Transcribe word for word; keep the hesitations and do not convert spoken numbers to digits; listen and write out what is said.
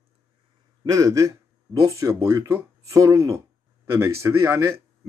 Ne dedi? Dosya boyutu sorunlu demek istedi. Yani.